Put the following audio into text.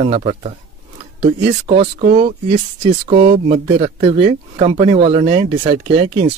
करना पड़ता है। तो इस कॉस्ट को, इस चीज को मद्दे रखते हुए कंपनी वालों ने डिसाइड किया है कि।